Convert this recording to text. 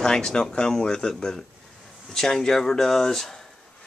Tanks don't come with it, but the changeover does.